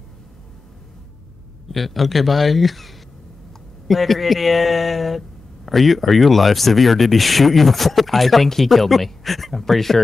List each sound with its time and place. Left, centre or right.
1.7 s speech: centre